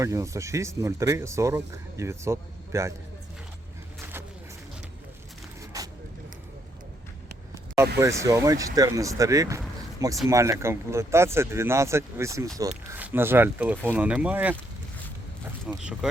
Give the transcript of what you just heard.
96 03 40 905. B7, 14 рік, максимальна комплектація 12 800. На жаль, телефону немає. Шукайте.